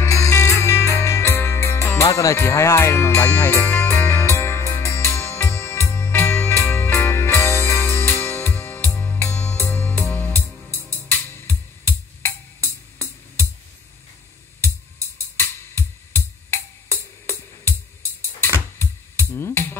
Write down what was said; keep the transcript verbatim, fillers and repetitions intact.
Bát con này chỉ hai hai mà đánh hay được. Ừ.